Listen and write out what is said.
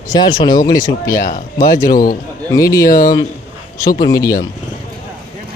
419 રૂપિયા. બાજરો medium, super medium.